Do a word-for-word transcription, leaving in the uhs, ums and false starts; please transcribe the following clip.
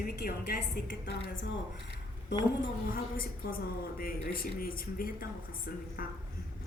재밌게 연기할 수 있겠다 하면서 너무너무 하고 싶어서 네, 열심히 준비했던 것 같습니다.